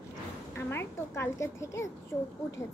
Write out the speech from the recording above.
আমার তো কালকে থেকে চোখ উঠেছে।